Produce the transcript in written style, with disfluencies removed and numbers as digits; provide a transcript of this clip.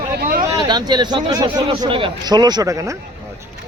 দাম চাইলে 1700, 1600 টাকা। 1600 টাকা না? আচ্ছা।